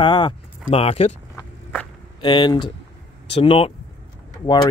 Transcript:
Car market and to not worry.